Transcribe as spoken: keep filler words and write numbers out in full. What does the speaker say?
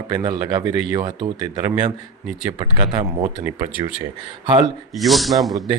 Panel લગાવી રહ્યો હતો, તે દરમિયાન નીચે પટકાતા મોત નીપજ્યું છે. હાલ યુવકના મૃતદેહ.